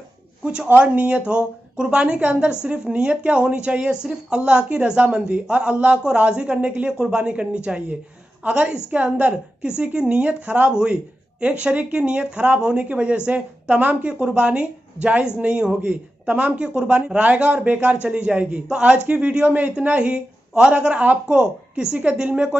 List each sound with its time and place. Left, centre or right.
0.4 s speech: centre
0.7 s speech: right
1.2 s speech: centre
19.4 s speech: right